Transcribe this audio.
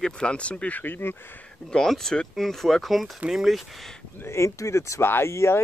Pflanzen beschrieben, ganz selten vorkommt, nämlich entweder zweijährig.